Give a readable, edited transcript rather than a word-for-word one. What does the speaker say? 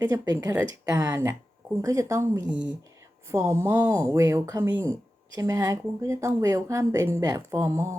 ก็จะเป็นข้าราชการน่ะคุณก็จะต้องมี formal welcoming ใช่ไหมคะคุณก็จะต้อง welcome เป็นแบบ formal.